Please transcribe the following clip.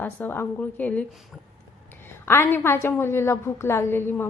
असं आंघोळ केली आणि माझ्या मुलीला भूक लागलेली. मग.